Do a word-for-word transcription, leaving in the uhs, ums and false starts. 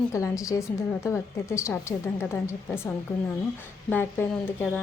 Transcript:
ఇంకా లంచ్ చేసిన తర్వాత వర్క్ అయితే స్టార్ట్ చేద్దాం కదా అని చెప్పేసి అనుకున్నాను. బ్యాక్ పెయిన్ ఉంది కదా.